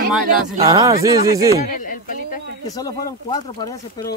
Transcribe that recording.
Ajá, sí. Que solo fueron 4 parece, pero.